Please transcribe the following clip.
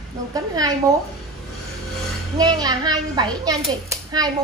Đường kính 24, ngang là 27 nha anh chị. 24.